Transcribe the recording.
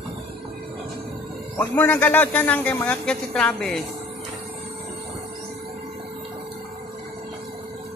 Huwag mo nang galaw dyan, kay mag-akyat si Travis.